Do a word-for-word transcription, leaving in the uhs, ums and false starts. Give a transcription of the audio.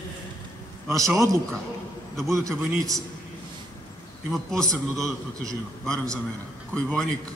Vaša odluka da budete vojnici ima posebnu dodatnu težinu, barem za mene, koji vojnik.